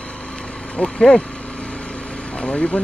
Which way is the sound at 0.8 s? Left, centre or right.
Left.